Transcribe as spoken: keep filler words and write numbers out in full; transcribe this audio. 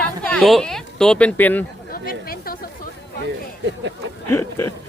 ตัวตัวเป็นเป็น เป็นเป็นตัวสดๆ